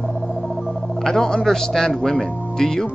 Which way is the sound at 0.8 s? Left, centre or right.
Centre.